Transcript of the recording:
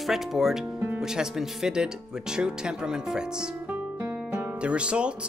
Fretboard, which has been fitted with True Temperament frets. The result